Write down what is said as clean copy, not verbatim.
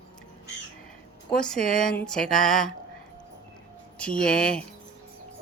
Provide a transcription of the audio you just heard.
꽃은 제가 뒤에.